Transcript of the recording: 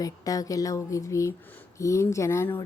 ಬೆಟ್ಟಕ್ಕೆಲ್ಲ ಹೋಗಿದ್ವಿ. ಏನು ಜನ ನೋಡಿ.